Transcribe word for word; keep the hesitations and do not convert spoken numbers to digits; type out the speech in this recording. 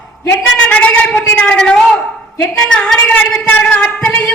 என்னென்ன நகைகள் பூட்டினார்களோ, என்னென்ன ஆடைகள் அணிவித்தார்களோ அத்தனையும்.